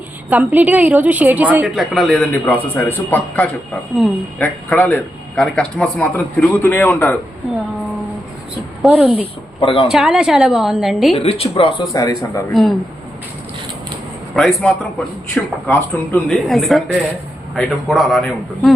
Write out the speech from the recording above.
Complete గా ఈ రోజు షేర్ చేసే మార్కెట్ లో ఎక్కడా లేదండి బ్రాసో శారీస్, పక్కా చెప్తారు, ఎక్కడా లేదు. కానీ కస్టమర్స్ మాత్రం తిరుగుతూనే ఉంటారు. సూపర్ ఉంది. సూపర్ గా ఉంటుంది. చాలా చాలా బాగుందండి. రిచ్ బ్రాసో శారీస్ అంటారు వీటిని. ప్రైస్ మాత్రం కొంచెం కాస్ట్ ఉంటుంది, ఎందుకంటే ఐటమ్ కూడా అలానే ఉంటుంది.